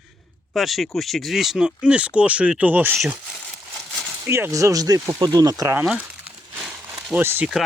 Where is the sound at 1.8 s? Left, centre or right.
Right.